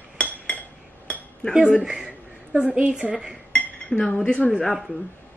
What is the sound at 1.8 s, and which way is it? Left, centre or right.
Speech, centre.